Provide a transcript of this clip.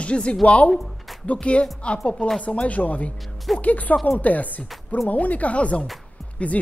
Desigual do que a população mais jovem. Por que que isso acontece? Por uma única razão. Existe